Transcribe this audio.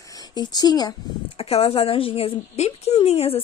E tinha aquelas laranjinhas bem pequenininhas.